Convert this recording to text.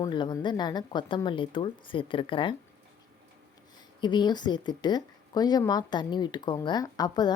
ஸ்பூனில் வந்து நான் கொத்தமல்லி தூள் சேர்த்துருக்கிறேன். இதையும் சேர்த்துட்டு கொஞ்சமாக தண்ணி விட்டுக்கோங்க. அப்போ தான்.